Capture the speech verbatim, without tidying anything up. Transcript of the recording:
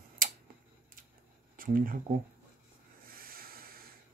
정리하고.